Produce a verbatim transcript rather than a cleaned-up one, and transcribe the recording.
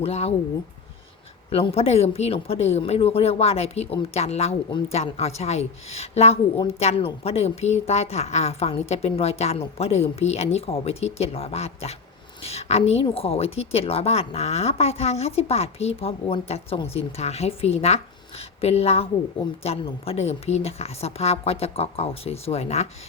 ราหู หลวงพ่อเดิมพี่หลวงพ่อเดิมไม่รู้เขาเรียกว่าอะไรพี่อมจันทร์ราหูอมจันทร์อ๋อใช่ราหูอมจันทร์หลวงพ่อเดิมพี่ใต้ถาอาฝั่งนี้จะเป็นรอยจานหลวงพ่อเดิมพี่อันนี้ขอไว้ที่เจ็ดร้อยบาทจ้ะ อันนี้หนูขอไว้ที่เจ็ดร้อยบาทนะปลายทางห้าสิบบาทพี่พร้อมโอนจัดส่งสินค้าให้ฟรีนะ เป็นราหูอมจันทร์หลวงพ่อเดิมพี่นะคะ สภาพก็จะเก่าๆสวยๆนะ